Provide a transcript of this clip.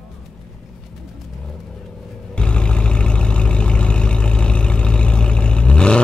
(no speech)